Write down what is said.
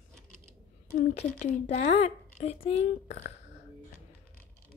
We could do that, I think.